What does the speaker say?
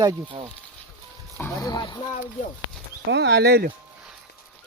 જાજો. ફરી વાત ના આવજો. હા, આ લઈ લો.